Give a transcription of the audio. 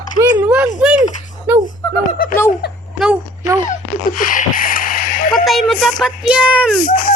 Win, wag, win! No, no, no, no, no. Patay mo dapat yan!